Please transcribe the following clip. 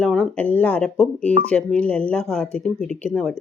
നല്ലോണം എല്ലാ അരപ്പും ഈ ചെമ്മീനിലെ എല്ലാ ഭാഗത്തേക്കും പിടിക്കുന്ന.